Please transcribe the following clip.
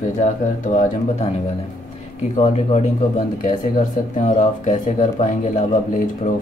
पे जाकर। तो आज हम बताने वाले हैं कि कॉल रिकॉर्डिंग को बंद कैसे कर सकते हैं और ऑफ कैसे कर पाएंगे लावा ब्लेज प्रो